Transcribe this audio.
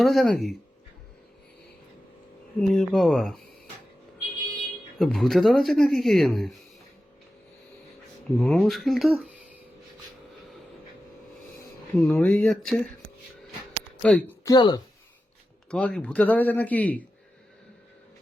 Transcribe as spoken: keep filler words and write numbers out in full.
ধরেছে নাকি? এ বাবা, এ ভূতে ধরেছে নাকি কে জানে, মহা মুশকিল তো, নড়েই যাচ্ছে। ওই কি হলো, তোমার কি ভূতে ধরেছে নাকি?